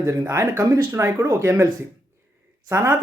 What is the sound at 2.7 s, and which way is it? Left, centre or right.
Speech, right.